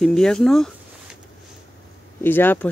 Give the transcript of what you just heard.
Invierno y ya pues.